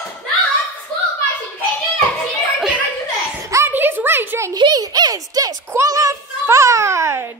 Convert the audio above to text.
No, that's disqualification. You can't do that, cheater. I can't do that. And he's raging. He is disqualified.